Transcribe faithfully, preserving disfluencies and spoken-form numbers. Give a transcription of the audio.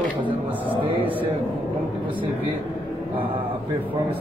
Fazendo uma assistência, como que você vê a, a performance?